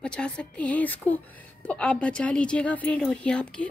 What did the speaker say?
बचा सकते हैं इसको तो आप बचा लीजिएगा फ्रेंड। और ये आपके।